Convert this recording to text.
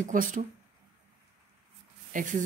Equals to x is.